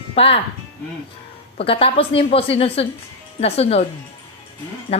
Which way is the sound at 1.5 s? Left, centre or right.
Left.